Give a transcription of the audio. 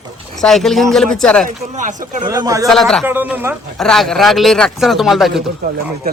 Cycle घेऊन गेलं बिचारा. चला तर. राग राग लय राग. चला, तुम्हाला दाखवतो.